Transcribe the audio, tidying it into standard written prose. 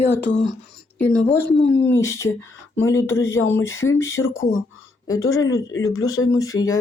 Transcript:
П'ятому і на восьмому місці, милі друзі, мультфільм "Сірко". Я дуже люблю цей мультфільм. Я